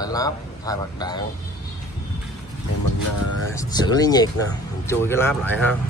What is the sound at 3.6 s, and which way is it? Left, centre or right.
A man's voice, centre.